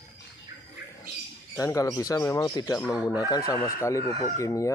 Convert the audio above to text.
Dan kalau bisa memang tidak menggunakan sama sekali pupuk kimia.